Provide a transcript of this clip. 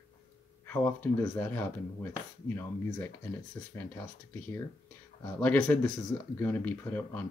How often does that happen with, you know, music? And it's just fantastic to hear. Like I said, this is going to be put out on